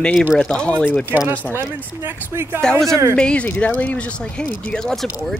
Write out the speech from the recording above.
Neighbor at the Hollywood Farmers Market. Lemons next week. That was amazing. Dude, that lady was just like, hey, do you guys want some oranges?